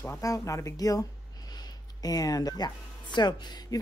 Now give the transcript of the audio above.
Swap out, not a big deal. And yeah, so you've